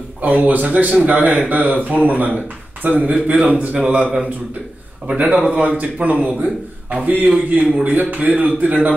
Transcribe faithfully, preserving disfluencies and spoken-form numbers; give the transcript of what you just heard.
அவங்க ஒரு சஜஷனுக்காக என்கிட்ட ஃபோன் பண்ணாங்க, சார் இந்த மாதிரி பேர் அமைச்சிருக்கேன் நல்லா இருக்கான்னு சொல்லிட்டு. அப்போ டேட்டா பர்த் வாங்கி செக் பண்ணும்போது அபியோகியினுடைய பேரெழுத்து இரண்டாம்.